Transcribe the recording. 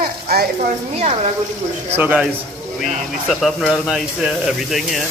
If it was me, I would have go to the grocery. So guys, we set up real nice here, everything here.